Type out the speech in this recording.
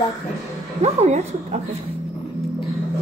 No, yes. Okay.